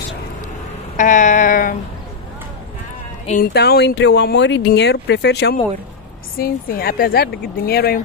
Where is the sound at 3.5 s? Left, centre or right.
Left.